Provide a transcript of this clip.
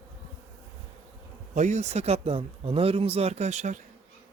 Ayağı sakatlanan ana arımızı arkadaşlar.